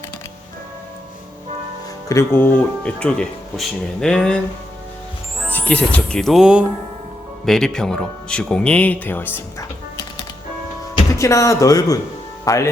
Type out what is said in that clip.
그리고 이쪽에 보시면은 식기세척기도 매립형으로 시공이 되어 있습니다. 특히나 넓은